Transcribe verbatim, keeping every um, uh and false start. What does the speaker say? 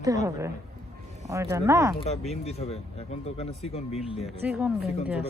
হবে ওইটা না, মোটা বিম দিতে হবে। এখন তো ওখানে চিকন বিম দিয়ে চিকন বিম দিয়ে।